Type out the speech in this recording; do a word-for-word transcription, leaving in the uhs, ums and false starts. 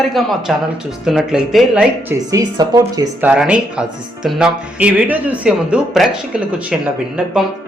మా ఛానల్ చూస్తున్నట్లయితే లైక్ చేసి సపోర్ట్ చేస్తారని ఆశిస్తున్నాం. ఈ వీడియో చూసే ముందు ప్రేక్షకులకు చిన్న విన్నపం.